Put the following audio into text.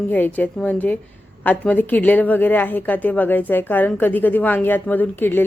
घ्यायचे आहेत, म्हणजे आतमध्ये किडलेले वगैरे आहे का ते बघायचं आहे, कारण कधी कधी वांगी आतमधून किडलेले.